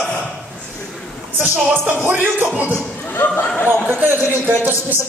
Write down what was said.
Це що, у вас там горілка буде? Мам, какая горилка? Это список.